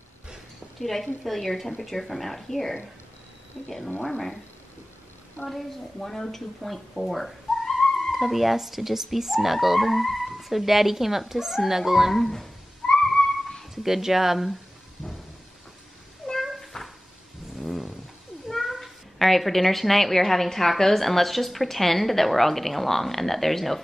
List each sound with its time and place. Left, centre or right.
0.7 s a woman's voice: centre
5.5 s a woman's voice: centre
8.1 s speech: centre
13.1 s a sound: centre
13.8 s speech: centre
16.2 s cat: centre
16.7 s a sound: centre
18.5 s speech: centre